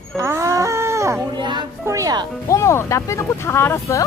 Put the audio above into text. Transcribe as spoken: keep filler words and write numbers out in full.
아, Korea. 어머, 나 빼놓고 다 알았어요?